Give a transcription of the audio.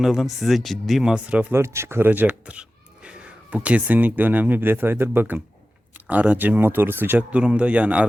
Alın, size ciddi masraflar çıkaracaktır. Bu kesinlikle önemli bir detaydır. Bakın, aracın motoru sıcak durumda, yani.